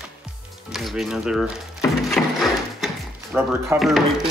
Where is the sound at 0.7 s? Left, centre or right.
Centre.